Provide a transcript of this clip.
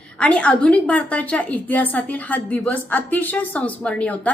आणि आधुनिक भारताच्या इतिहासातील हा दिवस अतिशय संस्मरणीय होता.